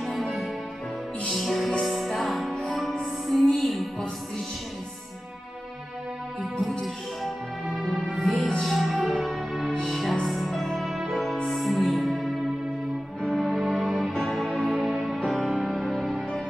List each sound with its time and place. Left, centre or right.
0.0 s music: centre
1.3 s music: centre
2.9 s music: centre
3.4 s music: centre
6.8 s music: centre
14.7 s music: centre
15.2 s music: centre